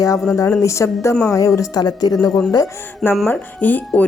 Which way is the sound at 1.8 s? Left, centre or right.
Left.